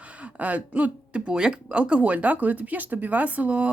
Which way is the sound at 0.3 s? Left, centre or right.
Right.